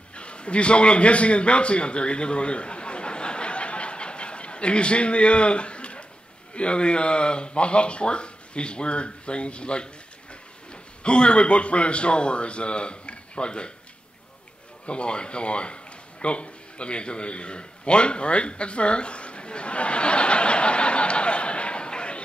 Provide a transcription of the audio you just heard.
If you saw one of them hissing and bouncing out there, you'd never go near it. Have you seen the Mock-Up sport? These weird things like, who here would vote for the Star Wars project? Come on, come on. Don't let me intimidate you here. One, all right, that's fair.